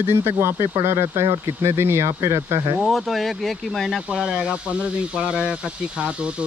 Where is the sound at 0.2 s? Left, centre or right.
Right.